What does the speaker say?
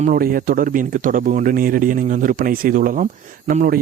நம்மளுடைய தொடர்பு எனக்கு தொடர்பு கொண்டு நேரடியாக நீங்கள் வந்து விற்பனை செய்து கொள்ளலாம். நம்மளுடைய.